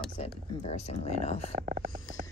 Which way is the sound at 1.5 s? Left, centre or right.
Right.